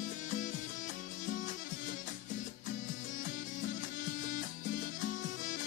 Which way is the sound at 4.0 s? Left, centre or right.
Left.